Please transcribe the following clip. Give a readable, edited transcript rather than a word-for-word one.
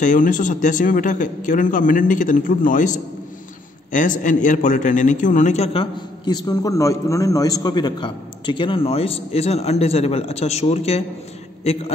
चाहिए। 1987 में बेटा केवल इनको अमेंडेड नहीं किया था, include noise as an air pollutant, यानी कि उन्होंने क्या कहा कि इसमें उन्होंने नॉइस को भी रखा, ठीक है ना, noise is an undesirable. अच्छा, शोर क्या है, एक।